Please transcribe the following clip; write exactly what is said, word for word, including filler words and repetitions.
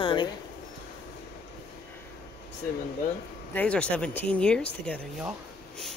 Honey. Seven one. These are seventeen years together, y'all.